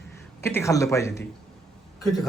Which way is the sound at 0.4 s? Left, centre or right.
Centre.